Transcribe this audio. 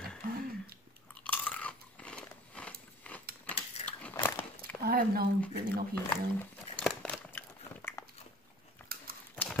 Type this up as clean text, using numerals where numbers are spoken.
I have no, really no heat, really.